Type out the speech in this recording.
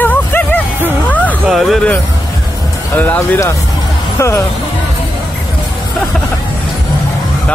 Mukanya. Ah, dia. Ada nak habis dah.